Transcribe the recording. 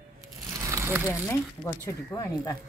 ଏବେ ଆମେ ଗଛଟିକୁ ଆଣିବା।